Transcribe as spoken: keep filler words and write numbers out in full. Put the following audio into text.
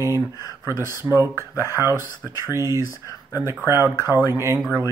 For the smoke, the house, the trees, and the crowd calling angrily.